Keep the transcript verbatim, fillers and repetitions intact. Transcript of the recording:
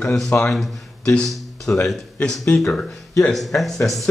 Can find this plate is bigger. Yes, at the